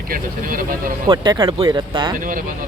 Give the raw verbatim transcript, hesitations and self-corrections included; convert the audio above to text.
ಶನಿವಾರ ಭಾನುವಾರ. ಕೊಟ್ಟೆ ಕಡುಬು ಇರುತ್ತಾ? ಶನಿವಾರ ಭಾನುವಾರ.